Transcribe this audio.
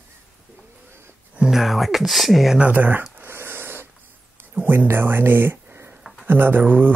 Now I can see another window. I need another roof.